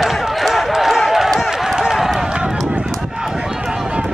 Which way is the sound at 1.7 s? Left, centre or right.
Centre.